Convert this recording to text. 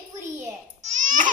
पूरी है।